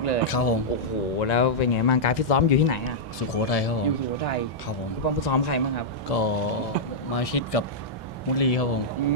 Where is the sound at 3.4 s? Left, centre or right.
Left.